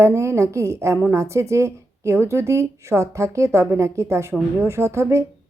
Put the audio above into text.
পুরাণে নাকি এমন আছে যে কেউ যদি সৎ থাকে তবে নাকি তার সঙ্গীও সৎ হবে।